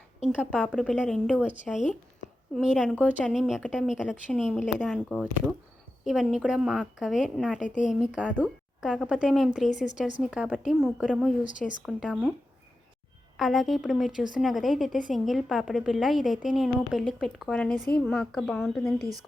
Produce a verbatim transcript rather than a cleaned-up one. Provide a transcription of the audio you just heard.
ఇంకా పాపిడి బిళ్ళ రెండు వచ్చాయి. మీరు అనుకోవచ్చు అన్నీ మీ అక్కట మీ కలెక్షన్ ఏమీ లేదా అనుకోవచ్చు. ఇవన్నీ కూడా మా అక్కవే, నాటైతే ఏమీ కాదు. కాకపోతే మేము త్రీ సిస్టర్స్ని కాబట్టి ముగ్గురము యూస్ చేసుకుంటాము. అలాగే ఇప్పుడు మీరు చూస్తున్నారు కదా, ఇదైతే సింగిల్ పాపడి బిళ్ళ. ఇదైతే నేను పెళ్ళికి పెట్టుకోవాలనేసి మా అక్క బాగుంటుందని తీసుకు.